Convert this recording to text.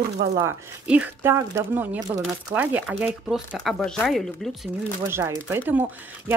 Урвала. Их так давно не было на складе, а я их просто обожаю, люблю, ценю и уважаю. Поэтому я